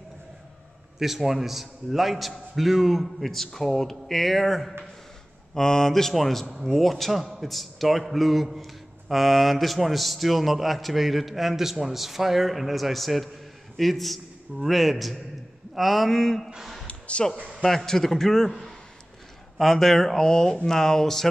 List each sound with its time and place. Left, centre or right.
0.9 s a man's voice: centre
5.5 s a man's voice: centre
16.8 s a sound: left
17.6 s a man's voice: centre